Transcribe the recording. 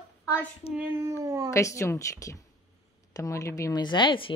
Осьминог. Костюмчики. Это мой любимый заяц. Я